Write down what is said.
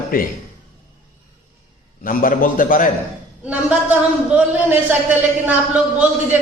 আপনি নাম্বার বলতে পারেন? नंबर तो हम बोल नहीं सकते, लेकिन आप लोग बोल दीजिए।